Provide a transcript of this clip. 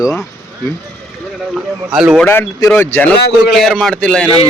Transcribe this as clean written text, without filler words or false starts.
ಅಲ್ಲಿ ಓಡಾಡ್ತಿರೋ ಜನಕ್ಕೂ ಕೇರ್ ಮಾಡ್ತಿಲ್ಲ. ನನ್ನ.